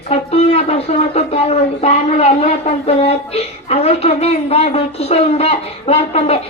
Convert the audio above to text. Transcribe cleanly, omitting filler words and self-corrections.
ಕಠಿಣ ಪರಿಶ್ರಮ ಮತ್ತು ತ್ಯಾಗ ಬಲಿದಾನದ ಅಲ್ಲಿ ಅಂತಂದ್ರೆ ಆಗಸ್ಟ್ 15ರಿಂದ ಬ್ರಿಟಿಷರಿಂದ ಹೊರತಂದೆ.